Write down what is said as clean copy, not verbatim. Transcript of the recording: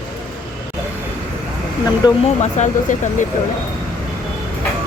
ನಮ್ಮ ಡೊಮ್ಮು ಮಸಾಲೆ ದೋಸೆ ತಂದಿಟ್ಟವಳೆ.